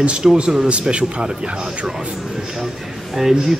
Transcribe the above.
And stores it on a special part of your hard drive. Okay? And you